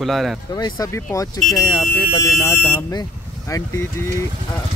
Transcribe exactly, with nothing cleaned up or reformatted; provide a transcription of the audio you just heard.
खुला रहना। तो भाई सभी पहुंच चुके हैं यहाँ पे बद्रीनाथ धाम में। आंटी जी।